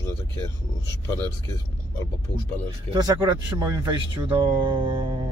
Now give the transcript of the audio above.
Takie szpanerskie albo półszpanerskie. To jest akurat przy moim wejściu do.